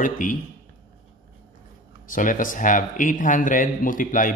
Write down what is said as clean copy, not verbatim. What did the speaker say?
So let us have 800 multiplied